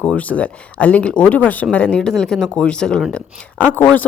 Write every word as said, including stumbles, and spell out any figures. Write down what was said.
കോഴ്സുകൾ അല്ലെങ്കിൽ ഒരു വർഷം വരെ നീണ്ടു നിൽക്കുന്ന കോഴ്സുകളുണ്ട്. ആ കോഴ്സ്.